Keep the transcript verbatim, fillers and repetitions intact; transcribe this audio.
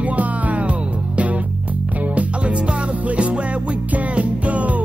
While. Let's find a place where we can go.